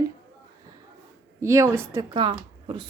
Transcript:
Є ось така.